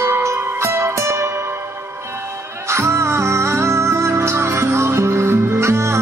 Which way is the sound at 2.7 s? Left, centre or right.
Right.